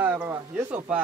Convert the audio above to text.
Yesu.